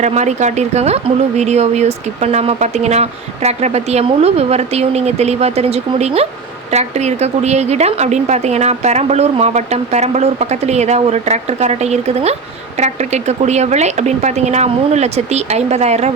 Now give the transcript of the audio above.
மாதிரி காட்டியிருக்காங்க. முழு வீடியோவையும் ஸ்கிப் பண்ணாமல் பார்த்தீங்கன்னா டிராக்டரை பற்றிய முழு விவரத்தையும் நீங்கள் தெளிவாக தெரிஞ்சுக்க முடியுங்க. டிராக்டர் இருக்கக்கூடிய இடம் அப்படின்னு பார்த்தீங்கன்னா பெரம்பலூர் மாவட்டம், பெரம்பலூர் பக்கத்தில் ஏதாவது ஒரு டிராக்டர் காரட்டை இருக்குதுங்க. டிராக்டர் கேட்கக்கூடிய விலை அப்படின்னு பார்த்தீங்கன்னா 3,50,000.